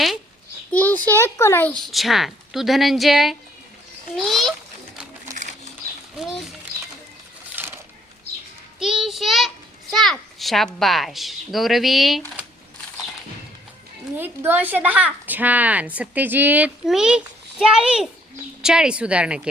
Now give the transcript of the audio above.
379. छान. तू धनंजय? मी 307. शाबाश. गौरवी? मी 210. छान. सत्यजित? मी 40. 40 उदाहरणं.